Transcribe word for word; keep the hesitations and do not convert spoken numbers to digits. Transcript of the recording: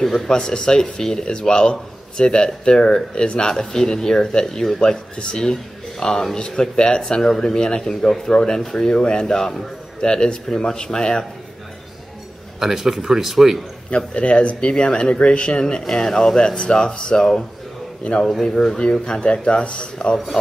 To request a site feed as well. Say that there is not a feed in here that you would like to see. Um, just click that, send it over to me, and I can go throw it in for you. And um, that is pretty much my app. And it's looking pretty sweet. Yep, it has B B M integration and all that stuff. So, you know, leave a review, contact us. All, all